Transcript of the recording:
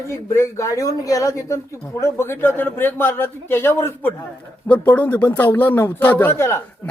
Break गाडीवरून गेला तिथून पुढे बघितलं, त्यानं ब्रेक मारला, ती त्याच्यावरच पडली. बरं, पडून दे, पण चावला नव्हता त्याला. चावला त्याला.